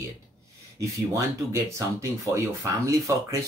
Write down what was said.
If you want to get something for your family for Christmas,